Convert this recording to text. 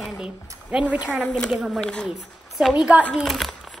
Candy. In return, I'm gonna give him one of these. So we got these.